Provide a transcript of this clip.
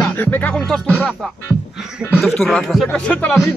Me cago en toda tu raza. Toda tu raza. Se presenta la.